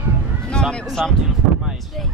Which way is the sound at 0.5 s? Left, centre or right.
Centre.